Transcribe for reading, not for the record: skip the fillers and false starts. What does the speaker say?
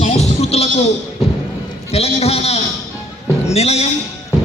సంస్కృతులకు Telangana Nilayam.